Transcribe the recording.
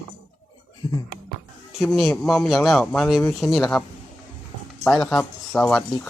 คลิปนี้มองมีอย่างแล้ว มารีวิวแค่นี้แหละครับ ไปแล้วครับ สวัสดี